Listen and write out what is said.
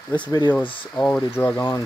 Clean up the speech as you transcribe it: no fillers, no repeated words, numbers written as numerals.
This video is already drug on